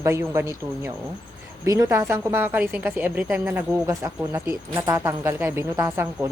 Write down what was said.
Ba yung ganito niya, oh. Binutasan ko, mga kalising, kasi every time na naghuhugas ako, natatanggal, kaya binutasan ko.